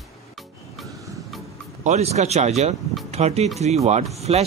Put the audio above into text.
और इसका चार्जर 33 वाट फ्लैश।